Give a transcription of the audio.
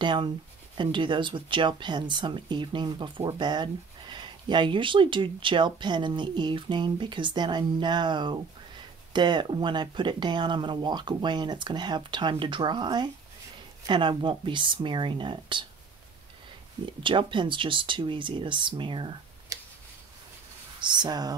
Down and do those with gel pen some evening before bed. Yeah, I usually do gel pen in the evening because then I know that when I put it down, I'm going to walk away and it's going to have time to dry and I won't be smearing it. Gel pen's just too easy to smear. So.